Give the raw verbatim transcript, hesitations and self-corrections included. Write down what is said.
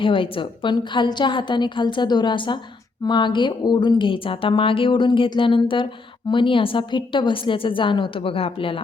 ठेवायचं, पण खालच्या हाताने खालचा दोरा असा मागे ओढून घ्यायचा. आता मागे ओढून घेतल्यानंतर मणी असा फिट्ट बसल्याचं जाणवतं बघा आपल्याला.